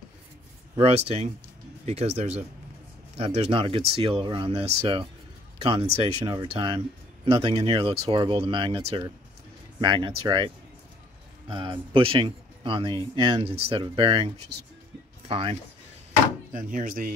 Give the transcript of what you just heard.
Rusting, because there's not a good seal around this, so condensation over time. Nothing in here looks horrible. The magnets are magnets, right? Bushing on the end instead of bearing, which is fine. Then here's the